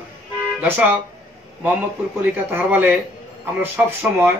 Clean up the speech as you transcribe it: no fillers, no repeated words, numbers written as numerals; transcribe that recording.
দর্শক, মোহাম্মদপুর কলিকাতা হারবালে আমরা সব সময়।